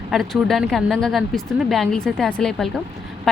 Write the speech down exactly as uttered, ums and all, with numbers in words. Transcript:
అక్కడ చూడడానికి అందంగా కనిపిస్తుంది. బ్యాంగిల్స్ అయితే అసలే పలకం.